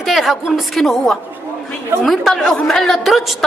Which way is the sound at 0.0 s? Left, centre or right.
Centre.